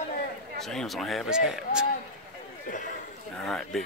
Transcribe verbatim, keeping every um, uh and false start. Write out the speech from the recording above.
James don't have his hat. All right, big.